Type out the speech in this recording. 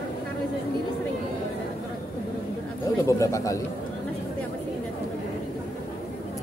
Kak Reza sendiri sering datang ke Borobudur atau Ya, udah beberapa kali. Nah, seperti apa sih melihat Borobudur itu?